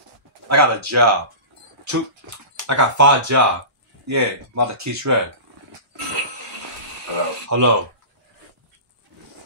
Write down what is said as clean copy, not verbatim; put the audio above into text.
I got a job. Two, I got 5 jobs. Yeah, Mother Keith Red. Hello. Hello.